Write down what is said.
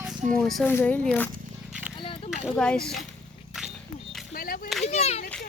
મોસમ જોઈ લ્યો. તો ગાઈસ.